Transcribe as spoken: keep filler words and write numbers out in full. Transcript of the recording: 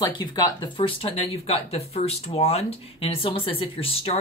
Like you've got the first time, now you've got the first wand, and it's almost as if you're starting.